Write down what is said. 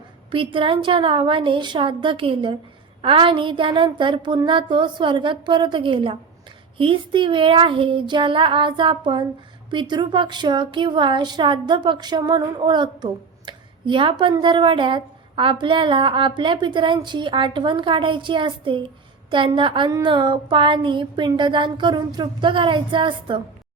पितरांच्या नावाने श्राद्ध केलं आणि त्यानंतर पुन्हा तो स्वर्गात परत गेला. हीच ती वेळ आहे ज्याला आज आपण पितृपक्ष किंवा श्राद्ध पक्ष म्हणून ओळखतो. या पंधरवड्यात आपल्याला आपल्या पितरांची आठवण काढायची असते. त्यांना अन्न, पाणी, पिंडदान करून तृप्त करायचं असतं.